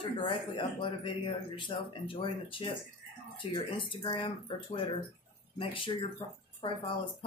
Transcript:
Or directly upload a video of yourself enjoying the chip to your Instagram or Twitter. Make sure your profile is